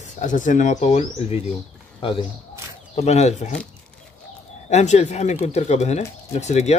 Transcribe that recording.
على أساس انه ما طول الفيديو. هذه طبعا هذا الفحم، اهم شيء الفحم يكون تركبه هنا نفس القياس.